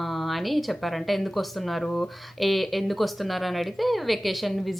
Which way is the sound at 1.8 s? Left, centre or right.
Left.